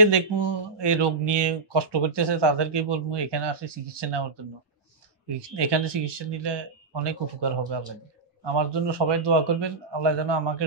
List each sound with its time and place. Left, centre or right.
0.0 s speech: right
5.6 s speech: right